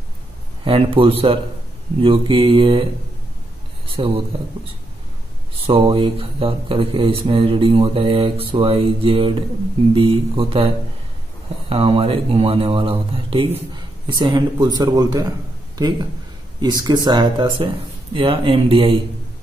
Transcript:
Hand पुल्सर, जो कि ये ऐसा होता है कुछ 100 1000 करके इसमें रीडिंग होता है, XYZB होता है, हमारे घुमाने वाला होता है, ठीक है। इसे हैंड पुल्सर बोलते हैं, ठीक है। इसके सहायता से या MDI।